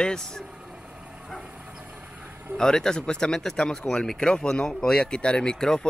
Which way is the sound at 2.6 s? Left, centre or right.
Centre.